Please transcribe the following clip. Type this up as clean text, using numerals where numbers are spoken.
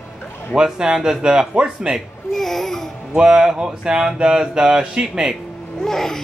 What sound does the horse make? What sound does the sheep make?